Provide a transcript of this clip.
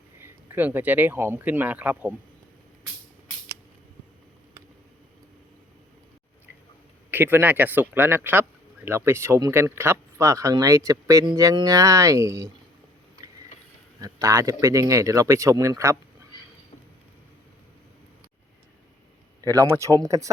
เครื่องก็จะได้หอมขึ้นมาครับผม คิดว่าน่าจะสุกแล้วนะครับ เราไปชมกันครับว่าข้างในจะเป็นยังไง หน้าตาจะเป็นยังไง เดี๋ยวเราไปชมกันครับ เดี๋ยวเรามาชมกันสัก